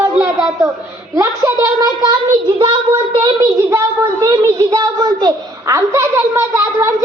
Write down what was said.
जोडला जातो. लक्ष देऊ नका. मी जिजाऊ बोलते, मी जिजाऊ बोलते, मी जिजाऊ बोलते. आमचा जन्म जाधवांच्या.